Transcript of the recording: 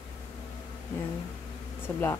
Yan. Sa black.